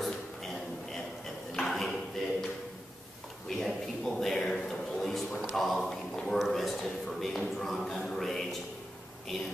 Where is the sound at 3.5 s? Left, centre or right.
Centre.